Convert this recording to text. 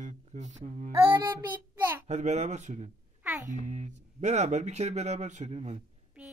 Kapıları. Öyle bitti. Hadi beraber söyleyelim. Hayır. Biz beraber bir kere beraber söyleyelim hadi.